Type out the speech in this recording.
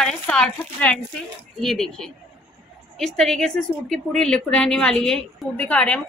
सार्थक ब्रांड से। ये देखिए इस तरीके से सूट की पूरी लुक रहने वाली है। सूट दिखा रहे हैं हम।